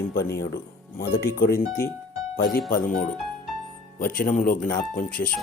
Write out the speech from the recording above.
నింపనీయుడు. 1 కొరింథీ 10:13 వచనంలో జ్ఞాపకం.